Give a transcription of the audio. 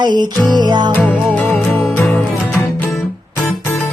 เขียว